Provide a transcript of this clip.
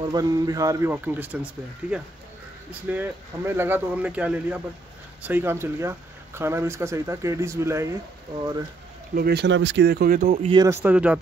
और वन विहार भी walking distance पे है, ठीक है। इसलिए हमें लगा तो हमने क्या ले लिया, बट सही काम चल गया। खाना भी इसका सही था। केडीज़ विला है ये। और लोकेशन आप इसकी देखोगे तो ये रास्ता जो जाता